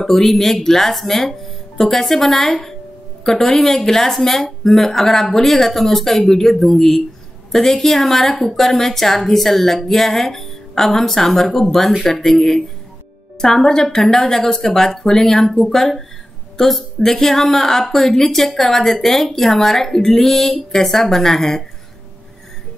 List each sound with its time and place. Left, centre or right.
0.0 s a woman's voice: centre